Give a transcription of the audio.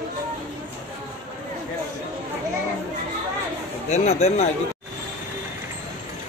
দেন না, দেন না।